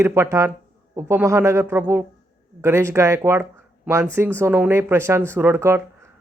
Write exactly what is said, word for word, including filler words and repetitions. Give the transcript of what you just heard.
पठाण, उपमहानगर प्रमुख गणेश गायकवाड, मानसिंग सोनवणे, प्रशांत सुरडकर.